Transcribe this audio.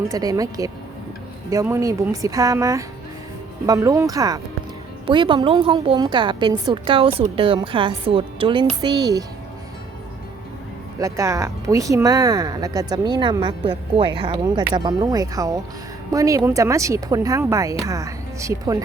จะได้มาเก็บ เดี๋ยวมื้อนี้บุ๋มสิพามาบำรุงค่ะ ปุ๋ยบำรุงของบุ๋มกะเป็นสูตรเก่าสูตรเดิมค่ะ สูตรจุลินทรีย์ แล้วก็ปุ๋ยขี้ม้าแล้วก็จะมีน้ำหมักเปลือกกล้วยค่ะบุ๋มก็จะบำรุงให้เขาเมื่อนี้บุ๋มจะมาฉีดพ่นทางใบค่ะ ฉีดพ่น